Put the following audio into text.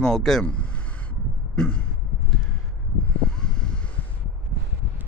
Small game.